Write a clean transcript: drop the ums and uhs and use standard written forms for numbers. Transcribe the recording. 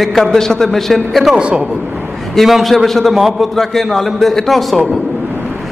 নেককারদের সাথে মেশেন, এটাও সোহবত। ইমাম সাহেবের সাথে মহব্বত রাখেন, আলেমদের, এটাও সোহবত।